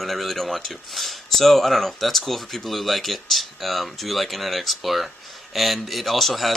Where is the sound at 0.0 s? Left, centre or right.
Centre.